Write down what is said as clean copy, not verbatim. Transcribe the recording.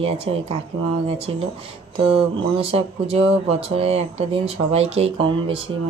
আছে, ওই কাকিমাও গেছিলো। তো মনসা পুজো বছরে একটা দিন সবাইকেই কম বেশি।